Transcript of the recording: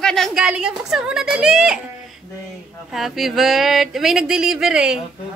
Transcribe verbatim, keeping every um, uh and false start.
Ka nang galing yan. Buksan mo na, dali! Happy birthday. May nag-deliver eh.